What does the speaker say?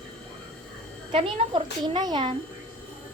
Kanino kurtina yan?